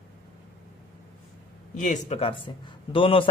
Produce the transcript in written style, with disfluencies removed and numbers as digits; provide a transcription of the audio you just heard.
ये इस प्रकार से दोनों।